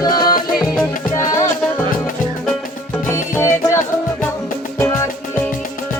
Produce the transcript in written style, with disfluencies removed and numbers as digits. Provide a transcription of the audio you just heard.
চলে যাব, দিয়ে যাব।